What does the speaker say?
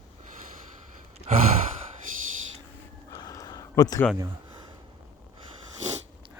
아, 씨. 어떡하냐.